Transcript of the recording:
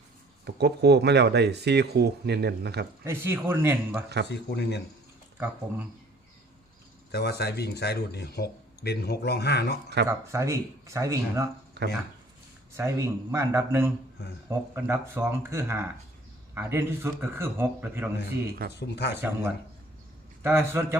ประกบคู่มาแล้วได้สี่คู่เน้นๆนะครับ ได้สี่คู่เน้นบ่ ครับ สี่คู่นี่เน้น ครับผม แต่ว่าสายวิ่งสายรูดนี่หกเด่นหกรองห้าเนาะ ครับ กับสายวิ่งสายวิ่งเนาะ ครับ อ่ะสายวิ่งมาอันดับหนึ่ง หกอันดับสองคือห้าเด่นที่สุดก็คือหกเลยพี่น้องซี่ ครับ ซุ่มท่า ประจำวันแต่ส่วนจะ